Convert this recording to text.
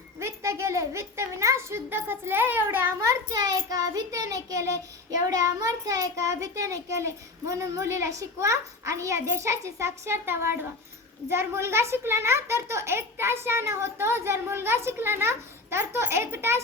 वित्त गेले. वित्त विना शुद्ध खचले. एवढ्या अमरच्या एका भीतेने केले, एवढ्या अमरच्या एका भीतेने केले. म्हणून मुलीला शिकवा आणि या देशाची साक्षरता वाढवा. जर मुलगा शिकला ना तर तो एकटा शहाणा होतो. जर मुलगा शिकला ना तर तो एकटा.